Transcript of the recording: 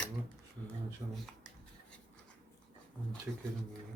Şuradan açalım. Bunu çekelim böyle.